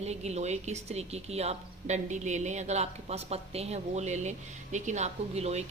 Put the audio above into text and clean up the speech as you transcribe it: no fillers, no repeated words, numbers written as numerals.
पहले गिलोय की इस तरीके की आप डंडी ले लें, अगर आपके पास पत्ते हैं वो ले लें, लेकिन आपको गिलोय।